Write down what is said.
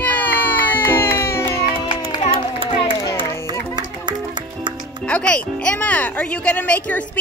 Yay! Okay, Emma, are you going to make your speech?